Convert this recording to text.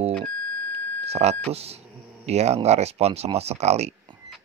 100 dia nggak respon sama sekali.